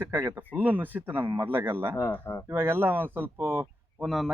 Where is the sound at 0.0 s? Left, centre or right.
Right.